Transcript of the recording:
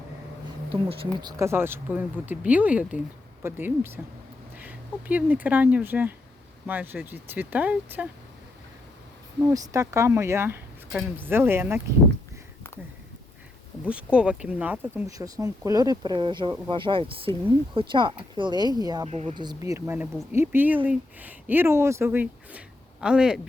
Тому що мені тут сказали, що повинен бути білий один. Подивимося. Ну, півники ранні вже майже відцвітаються. Ну, ось така моя, скажімо, зелена бускова кімната, тому що в основному кольори переважають сині, хоча аквілегія або водозбір в мене був і білий, і розовий. Але